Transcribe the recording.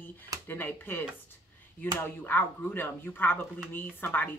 Then they pissed. You know, you outgrew them. You probably need somebody.